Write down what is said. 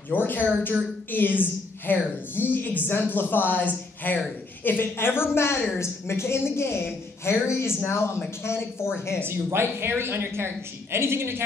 Your character is Harry. He exemplifies Harry. If it ever matters in the game, Harry is now a mechanic for him. So you write Harry on your character sheet. Anything in your character